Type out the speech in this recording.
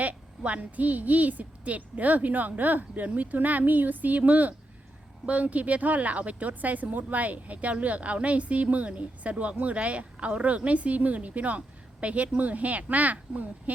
และวันที่ 27 เด้อพี่น้องเด้อเดือนมิถุนามีอยู่4มื้อ เบิ่งคลิปยายท่อนละเอาไปจดใส่สมุดไว้ ให้เจ้าเลือกเอาใน4มื้อนี่สะดวกมื้อใดเอาเลิกใน4มื้อนี่พี่น้องไปเฮ็ดมือแหกหน้ามือแห